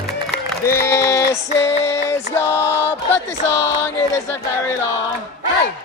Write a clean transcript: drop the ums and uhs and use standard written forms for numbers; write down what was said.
This is your birthday song. It isn't very long. Hey!